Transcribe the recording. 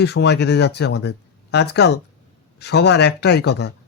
সময় কেটে যাচ্ছে আমাদের। আজকাল সবার একটাই কথা।